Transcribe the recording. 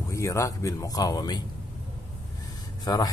وهي راكبة المقاومة، فراح.